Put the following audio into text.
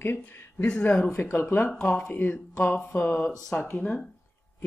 Okay, this is a haruf qalqala. Qaf is qaf sakina.